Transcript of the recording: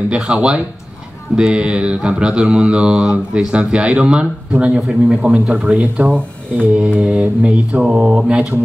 De Hawái, del Campeonato del Mundo de Distancia Ironman. Un año Fermín me comentó el proyecto, me ha hecho.